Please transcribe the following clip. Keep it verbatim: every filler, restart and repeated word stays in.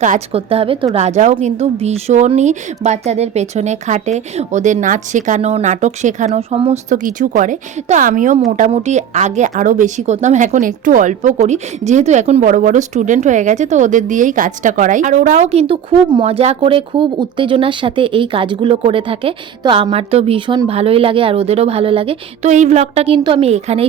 কাজ করতে হবে। তো রাজাও কিন্তু ভীষণই বাচ্চাদের পেছনে খাটে, ওদের নাচ শেখানো, নাটক শেখানো, সমস্ত কিছু করে। তো আমিও মোটামুটি আগে আরও বেশি করতাম, এখন একটু অল্প করি, যেহেতু এখন বড় বড় স্টুডেন্ট হয়ে গেছে, তো ওদের দিয়েই কাজটা করাই। আর ওরাও কিন্তু খুব মজা করে, খুব উত্তেজনার সাথে এই কাজগুলো করে থাকে। তো আমার তো ভীষণ ভালোই লাগে আর ওদেরও ভালো লাগে। তো এই ভ্লগটা কিন্তু আমি এখানেই।